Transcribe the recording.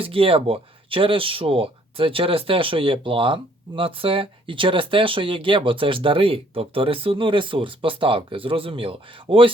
Гебо. Через що? Це через те, що є план на це, і через те, що є Гебо, це ж дари, тобто ресурс, поставки, зрозуміло. Ось.